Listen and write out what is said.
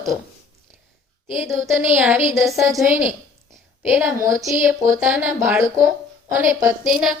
હતો. તે દૂતની આવી દશા જોઈને પેલા મોચીએ પોતાના બાળકો અને પત્નીના